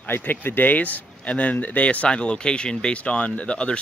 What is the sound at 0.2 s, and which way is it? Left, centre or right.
Speech, left.